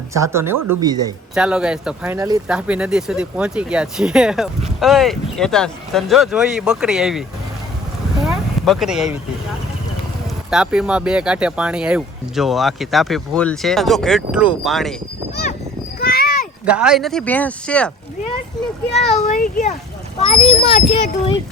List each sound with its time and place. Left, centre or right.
0.1 s speech: centre
1.4 s speech: centre
8.2 s a sound: centre
10.5 s speech: centre
16.0 s a sound: left
16.6 s speech: centre
18.9 s a child's voice: left